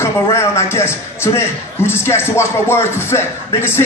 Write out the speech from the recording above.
Come around, I guess. So then, you just got to watch my words perfect. Niggas.